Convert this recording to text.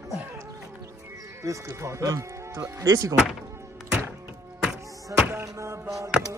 इसके साथ। तो देसी कौन?